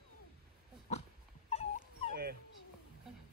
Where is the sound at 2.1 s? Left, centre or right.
Right.